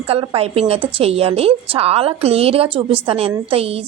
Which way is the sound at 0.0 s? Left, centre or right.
Right.